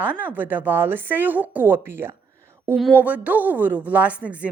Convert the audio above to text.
Видавалася його копія. Умови договору власник землі.